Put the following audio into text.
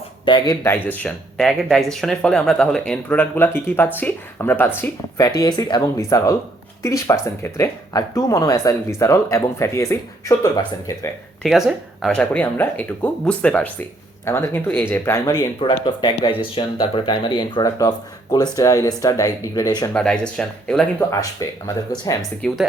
ট্যাগের ডাইজেশন। ট্যাগের ডাইজেশনের ফলে আমরা তাহলে এন্ড প্রোডাক্টগুলো কী কী পাচ্ছি? আমরা পাচ্ছি ফ্যাটি অ্যাসিড এবং গ্লিসারল 30% ক্ষেত্রে, আর 2 মনোঅ্যাসাইল গ্লিসারল এবং ফ্যাটি অ্যাসিড 70% ক্ষেত্রে। ঠিক আছে, আশা করি আমরা এটুকু বুঝতে পারছি। আমাদের কিন্তু এই যে primary end product of TAG digestion, তারপরে primary end product of cholesterol ester degradation বা ডাইজেশন, এগুলো কিন্তু আসবে আমাদের কাছে এমসিকিউতে।